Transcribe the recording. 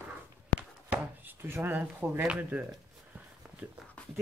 Ah, j'ai toujours mon problème de.